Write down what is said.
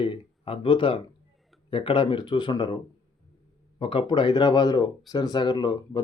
అద్భుత ఎక్కడా మీరు చూసుండరు. ఒకప్పుడు హైదరాబాద్లో హుస్సేన్ సాగర్లో.